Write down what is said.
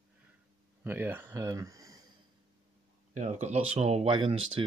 But yeah, I've got lots more wagons to